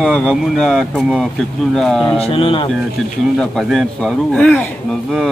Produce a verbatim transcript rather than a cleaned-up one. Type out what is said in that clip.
غمونه، کوم فکرونه، ټینشنونه په ذهن سوارو، نو زه.